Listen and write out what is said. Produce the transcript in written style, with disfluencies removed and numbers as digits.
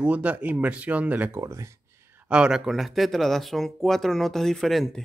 Segunda inversión del acorde. Ahora con las tétradas son cuatro notas diferentes.